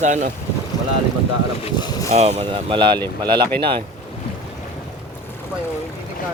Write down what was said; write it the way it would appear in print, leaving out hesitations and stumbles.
Sa ano? Malalim ang daan ng buka. Oh, malalim. Malalaki na eh. Abay, oh, hindi.